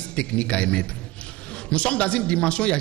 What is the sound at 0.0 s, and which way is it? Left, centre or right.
A man's voice, left.